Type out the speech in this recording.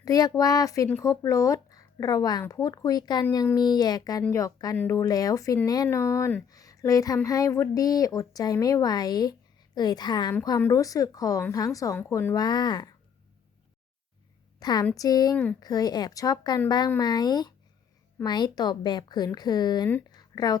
เรียกว่าฟินครบรส ระหว่างพูดคุยกันยังมีแหย่กันหยอกกันดูแล้วฟินแน่นอน เลยทำให้วู้ดดี้อดใจไม่ไหว เอ่ยถามความรู้สึกของทั้งสองคนว่า ถามจริง เคยแอบชอบกันบ้างไหม ไมค์ตอบแบบเขินๆ เรา